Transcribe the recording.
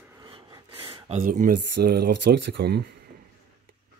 Also um jetzt darauf zurückzukommen.